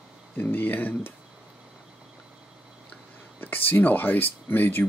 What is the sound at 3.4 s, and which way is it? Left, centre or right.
Speech, left.